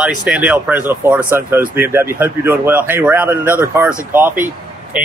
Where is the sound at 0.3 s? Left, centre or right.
Centre.